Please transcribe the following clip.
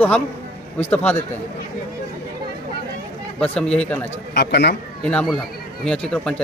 तो हम इस्तीफा देते हैं। बस हम यही कहना चाहते हैं। आपका नाम? इनामुल हक, भुइयां चित्रो पंचायत।